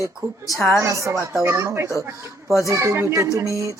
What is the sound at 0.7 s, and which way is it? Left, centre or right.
A woman's voice, right.